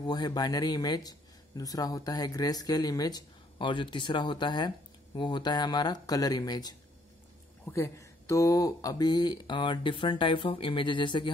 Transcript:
वो है binary image, दूसरा होता है grey scale image और जो तीसरा होता है वो होता है हमारा colour image. Okay, तो अभी different types of images, जैसे कि।